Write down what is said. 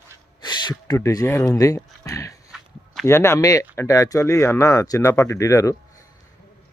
Swift Dzire ఉంది. ఇవన్నీ అమ్మే, అంటే యాక్చువల్లీ అన్న చిన్నపాటి డీలరు.